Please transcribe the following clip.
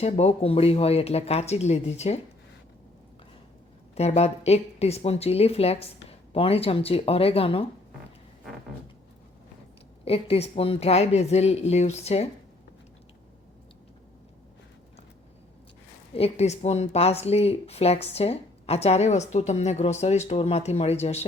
છે, બહુ કુમળી હોય એટલે કાચી જ લીધી છે. ત્યારબાદ 1 teaspoon chilli flakes, 0.75 ચમચી oregano, 1 teaspoon dry basil leaves છે, 1 ટીસ્પૂન પાર્સલી ફ્લેક્સ છે. આ ચારેય વસ્તુ તમને ગ્રોસરી સ્ટોરમાંથી મળી જશે.